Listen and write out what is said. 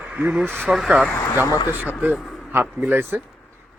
ইউনূস সরকার জামাতের সাথে হাত মিলাইছে।